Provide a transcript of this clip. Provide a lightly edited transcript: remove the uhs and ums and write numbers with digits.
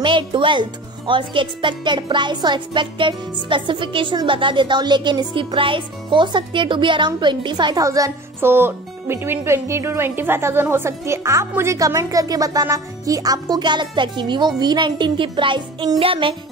May 12 और इसकी expected price और एक्सपेक्टेड स्पेसिफिकेशन बता देता हूँ, लेकिन इसकी प्राइस हो सकती है to be around 25,000, so between 20 to 25,000 हो सकती है। आप मुझे कमेंट करके बताना कि आपको क्या लगता है कि Vivo V19 की प्राइस इंडिया में।